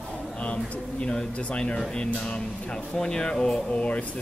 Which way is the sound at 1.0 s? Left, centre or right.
Centre.